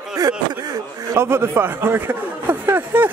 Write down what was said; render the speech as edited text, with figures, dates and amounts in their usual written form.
I'll put the firework.